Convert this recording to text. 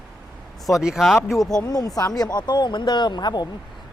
สวัสดีครับ อยู่ผมหนุ่มสามเหลี่ยมออโต้เหมือนเดิมครับผม